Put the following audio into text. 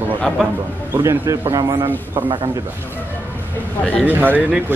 Apa? Urgensi pengamanan peternakan kita. Ya, ini hari ini.